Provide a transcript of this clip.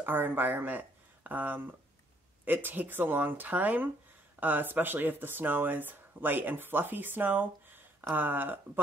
Our environment. It takes a long time, especially if the snow is light and fluffy snow. But